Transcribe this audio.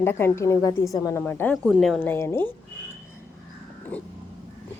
కంటిన్యూగా తీసామన్నమాట, కొన్ని ఉన్నాయని.